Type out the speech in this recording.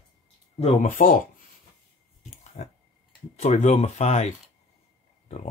Roma 4. Sorry, Roma 5. Don't know.